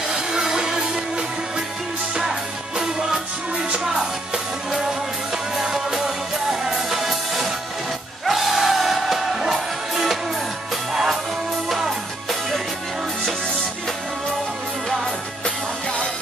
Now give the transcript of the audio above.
You and me, we could break this trap. We'll run till we drop and never, never look back. Walk me out on the wire. Baby, I'm just a scared and lonely rider. I got